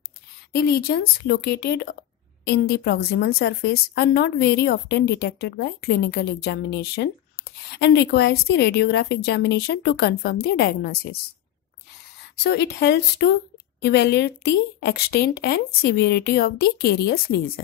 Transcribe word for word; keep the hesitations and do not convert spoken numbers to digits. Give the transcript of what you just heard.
The lesions located in the proximal surface are not very often detected by clinical examination and requires the radiograph examination to confirm the diagnosis. So it helps to evaluate the extent and severity of the carious lesion.